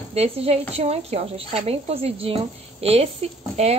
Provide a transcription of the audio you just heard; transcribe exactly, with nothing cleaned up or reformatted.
Desse jeitinho aqui, ó, já está bem cozidinho. Esse é